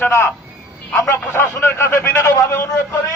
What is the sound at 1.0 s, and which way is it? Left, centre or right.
A man's voice, left.